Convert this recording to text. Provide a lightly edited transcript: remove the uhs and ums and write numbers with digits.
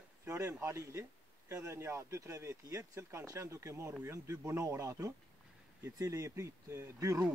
Florim Halili, edhe një 2-3 vetë tjerë, cilët kanë qenë duke marrë ujën, dy bunara aty, i cili i prit dy rrugë.